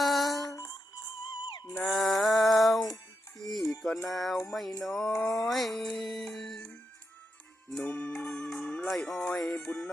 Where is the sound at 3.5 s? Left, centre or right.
Centre.